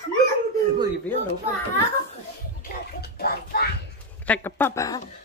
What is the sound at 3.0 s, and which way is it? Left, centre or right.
Bathtub, left.